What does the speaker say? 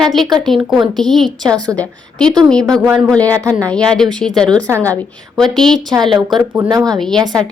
कठीण कोणतीही इच्छा असू द्या, ती तुम्ही भगवान भोलेनाथांना या दिवशी जरूर सांगावी व ती इच्छा लवकर पूर्ण व्हावी यासाठी.